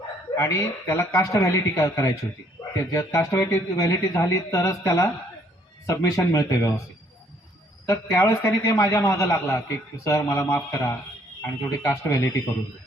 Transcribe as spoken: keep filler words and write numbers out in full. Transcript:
आणि त्याला caste validity करायची होती. त्याच्यात caste validity validity झाली तरच त्याला सबमिशन मिळते व्यवस्थित. तर त्यावेळेस त्यांनी ते माझ्या मागं लागला की सर, मला माफ करा आणि तेवढी कास्ट व्हॅलिडिटी करून द्या.